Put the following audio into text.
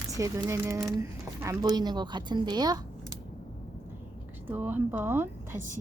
제 눈에는 안 보이는 것 같은데요. 그래도 한번 다시.